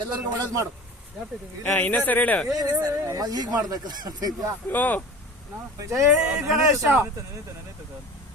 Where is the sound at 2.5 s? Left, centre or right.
Right.